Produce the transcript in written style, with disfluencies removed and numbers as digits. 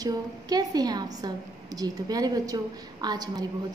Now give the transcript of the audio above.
बच्चों, कैसे हैं आप सब? जी तो प्यारे बच्चों, आज हमारी बहुत।